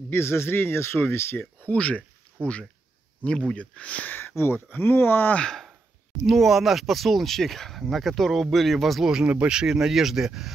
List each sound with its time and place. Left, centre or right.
0.1 s speech: left
1.4 s speech: left
4.6 s speech: left
6.2 s speech: centre
9.1 s speech: right
9.5 s speech: centre